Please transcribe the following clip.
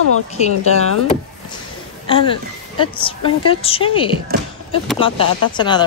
Animal Kingdom, and it's in good shape. Oops, not that. That's another.